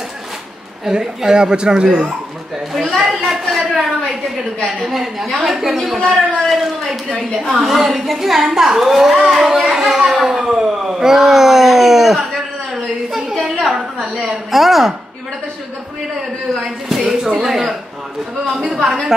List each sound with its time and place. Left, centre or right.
0.8 s speech: centre
1.9 s speech: right
2.7 s a woman's voice: centre
3.1 s a sound: centre
4.8 s a woman's voice: centre
9.8 s a sound: centre
14.5 s a woman's voice: centre
16.5 s a sound: centre
17.4 s a woman's voice: centre